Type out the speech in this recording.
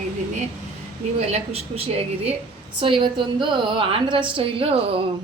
ಇದ್ದೀನಿ. ನೀವು ಎಲ್ಲ ಖುಷಿ ಖುಷಿಯಾಗಿರಿ. ಸೊ ಇವತ್ತೊಂದು ಆಂಧ್ರ ಸ್ಟೈಲು.